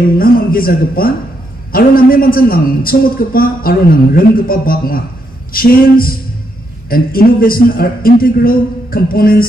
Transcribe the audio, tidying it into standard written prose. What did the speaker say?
Gelna man·gijagipa aro name mancha nangchongmotgipa aro nangrimgipa bak ong·a. Change and innovation are integral components.